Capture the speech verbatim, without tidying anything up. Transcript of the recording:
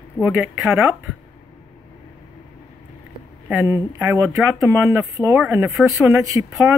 will get cut up, and I will drop them on the floor, and the first one that she paws